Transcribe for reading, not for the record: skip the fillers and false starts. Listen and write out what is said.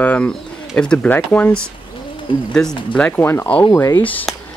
If the black ones, this black one always